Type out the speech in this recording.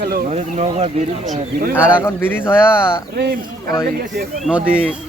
আর এখন ব্রিজ হয়া ওই নদী।